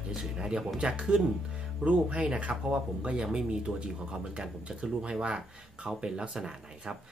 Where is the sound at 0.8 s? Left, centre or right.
Right.